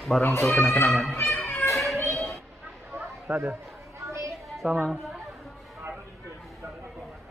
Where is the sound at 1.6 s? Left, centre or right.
Left.